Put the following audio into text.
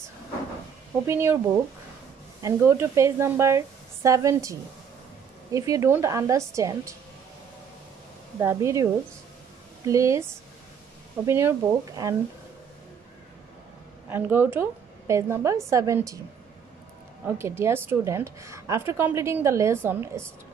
Open your book and go to page number 70. If you don't understand the videos, please open your book and go to page number 70. Okay, dear student, after completing the lesson,